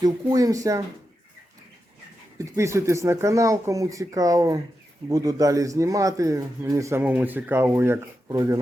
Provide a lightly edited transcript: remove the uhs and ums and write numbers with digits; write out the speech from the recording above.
Спілкуємося. Підписуйтесь на канал, кому цікаво. Буду далі знімати. Мені самому цікаво, як пройде.